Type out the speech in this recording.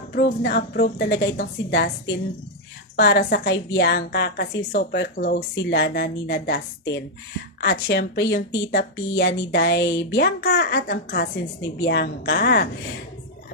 Approve na approve talaga itong si Dustin para sa kay Bianca kasi super close sila na nina Dustin. At syempre yung Tita Pia ni Day Bianca at ang cousins ni Bianca.